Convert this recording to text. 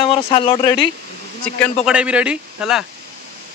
ଆମର salad ready, chicken pakora ବି ready ହେଲା।